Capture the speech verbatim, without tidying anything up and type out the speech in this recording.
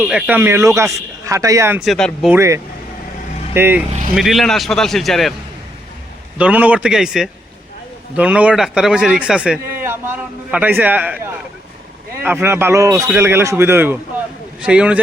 একটা মেয়ে লোক আস হাঁটাইয়া আনছে তার বউরে এই মিডিল্যান্ড হাসপাতাল শিলচরের, ধর্মনগর থেকে আইছে। ধর্মনগরের ডাক্তারে কইছে রিক্স আছে, পাঠাইছে, আ- আপনারা ভালো হসপিটালে গেলে সুবিধা হইব, সেই অনুযায়ী।